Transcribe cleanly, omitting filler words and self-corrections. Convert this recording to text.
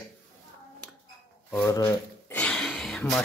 और।